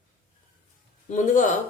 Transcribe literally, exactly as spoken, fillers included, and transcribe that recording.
ముందుగా.